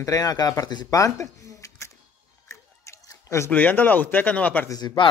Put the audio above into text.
Entregan a cada participante, excluyéndolo a usted que no va a participar.